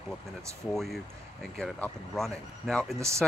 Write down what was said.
Couple of minutes for you and get it up and running. Now, in the